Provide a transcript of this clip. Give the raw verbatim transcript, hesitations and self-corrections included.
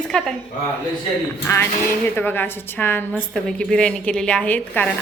खात आहे. आणि हे तर बघा, अशी छान मस्तपैकी बिर्याणी केलेली आहेत, कारण.